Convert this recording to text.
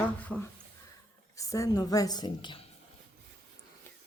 Шафа. Все новесеньке.